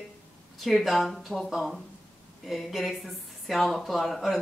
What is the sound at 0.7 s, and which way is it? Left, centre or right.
Speech, centre.